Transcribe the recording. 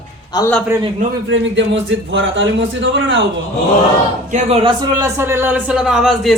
আল্লাহ প্রেমিক, নবী প্রেমিক দিয়ে মসজিদ ভরা, তাহলে মসজিদ হবো না না হবো? কে গো? রাসূলুল্লাহ সাল্লাল্লাহু আলাইহি সাল্লাম আওয়াজ দিয়ে।